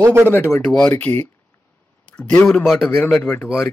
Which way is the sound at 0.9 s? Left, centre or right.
Left.